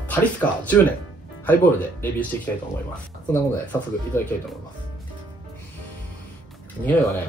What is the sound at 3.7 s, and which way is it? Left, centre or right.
Speech, centre.